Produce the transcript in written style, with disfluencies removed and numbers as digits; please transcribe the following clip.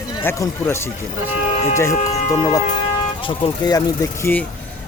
এখন পুরা সিজন। যাই হোক, ধন্যবাদ সকলকেই। আমি দেখি।